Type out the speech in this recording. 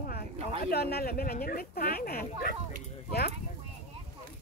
Còn ở trên đây là mới là nhánh mít Thái nè. Dạ.